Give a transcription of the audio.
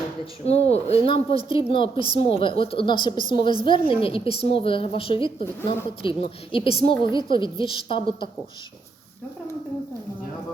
Для чого? Ну, нам потрібно письмове, от наше письмове звернення і письмове вашу відповідь нам потрібно. І письмову відповідь від штабу також. Добре, ми підготуємо. Я.